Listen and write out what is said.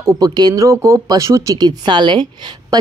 उपकेंद्रों को पशु चिकित्सालय,